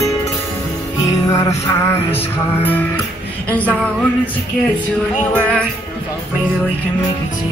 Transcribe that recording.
You got a fast car, and I wanted to get to anywhere. Maybe we can make it to.